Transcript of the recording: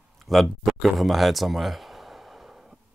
That book over my head somewhere.